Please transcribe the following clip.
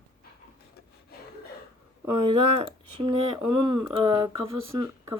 O yüzden şimdi onun kafasını.